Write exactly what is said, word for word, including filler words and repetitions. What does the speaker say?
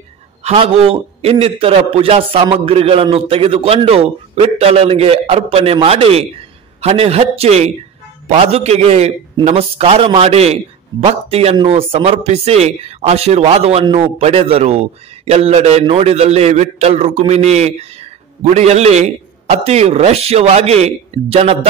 ಹಾಗೂ ಇನ್ನಿತರ ಪೂಜಾ ಸಾಮಗ್ರಿಗಳನ್ನು ತೆಗೆದುಕೊಂಡು ವಿಠ್ಠಲನಿಗೆ ಅರ್ಪಣೆ ಮಾಡಿ ಹಣೆ ಹಚ್ಚಿ ಪಾದುಕೆಗೆ ನಮಸ್ಕಾರ ಮಾಡಿ ಭಕ್ತಿಯನ್ನು ಸಮರ್ಪಿಸಿ ಆಶೀರ್ವಾದವನ್ನು ಪಡೆದರು. ಎಲ್ಲೆಡೆ ನೋಡಿದಲ್ಲಿ ವಿಠ್ಠಲ್ ರುಕ್ಮಿಣಿ ಗುಡಿಯಲ್ಲಿ ಅತಿ ರಶ್ಯವಾಗಿ ಜನ.